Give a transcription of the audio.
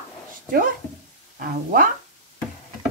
شفتوه؟ ها هو.